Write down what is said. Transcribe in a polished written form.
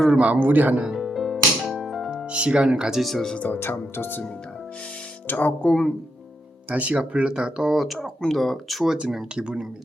마무리하는 시간을 가질 수 있어서 참 좋습니다. 조금 날씨가 풀렸다가 또 조금 더 추워지는 기분입니다.